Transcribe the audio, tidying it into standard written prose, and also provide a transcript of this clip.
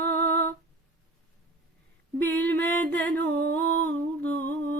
Bilmeden oldu.